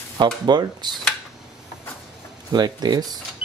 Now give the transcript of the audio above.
upwards like this.